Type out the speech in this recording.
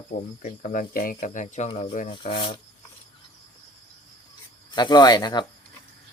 ผมเป็นกำลังใจให้กับทางช่องเราด้วยนะครับ หลักร้อยนะครับ